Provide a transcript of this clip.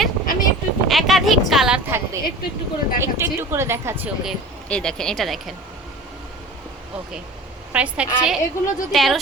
আমি একটু একটু একাধিক কালার থাকবে। একটু একটু করে দেখাচ্ছি। একটু একটু করে দেখাচ্ছি। ওকে, এই দেখেন, এটা দেখেন। ওকে, প্রাইস থাকছে এগুলো যদি 13।